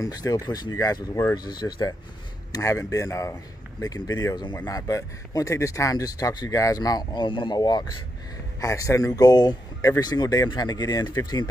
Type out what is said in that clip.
I'm still pushing you guys with words. It's just that I haven't been making videos and whatnot. But I want to take this time just to talk to you guys. I'm out on one of my walks. I set a new goal. Every single day I'm trying to get in 15,000.